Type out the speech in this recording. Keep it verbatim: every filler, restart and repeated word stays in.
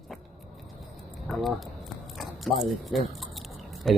Ama maalesef.